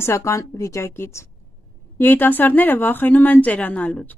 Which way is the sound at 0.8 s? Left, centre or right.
Left.